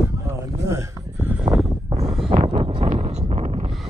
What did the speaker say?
Oh no.